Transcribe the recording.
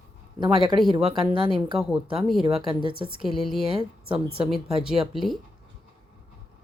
तर माझ्याकडे हिरवा कांदा नेमका होता, मी हिरव्या कांद्याचंच केलेली आहे चमचमीत भाजी आपली.